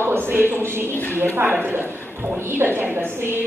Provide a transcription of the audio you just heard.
括 CA 中心一起研发了这个统一的这样一个 CA。